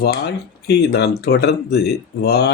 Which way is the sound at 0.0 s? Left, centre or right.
Left.